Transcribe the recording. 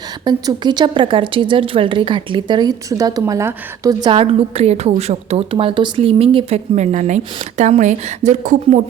पण चुकीच्या प्रकारची जर ज्वेलरी घातली तरीसुद्धा तुम्हाला तो जाड लुक क्रिएट होऊ शकतो, तुम्हाला तो स्लिमिंग इफेक्ट मिळणार नाही. त्यामुळे जर खूप मोठी